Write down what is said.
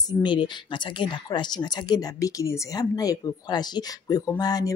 Mmere nga tagenda kukola ki, nga tagenda bikkiriza. Era munaye kwe kukola ki, kwe kumala ne.